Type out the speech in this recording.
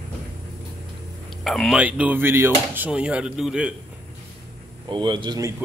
I might do a video showing you how to do that. Or well, just me putting.